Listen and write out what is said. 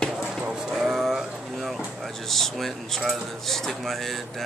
I just went and tried to stick my head down.